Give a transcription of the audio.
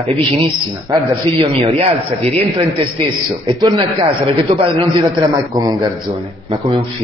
è vicinissima. Guarda, figlio mio, rialzati, rientra in te stesso e torna a casa, perché tuo padre non ti tratterà mai come un garzone, ma come un figlio.